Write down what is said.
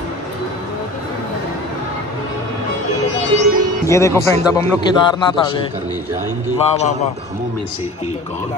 ये देखो फ्रेंड्स, अब हम लोग केदारनाथ आ गए। करने जाएंगे। वाह वाह वाह। धामों में से एक और।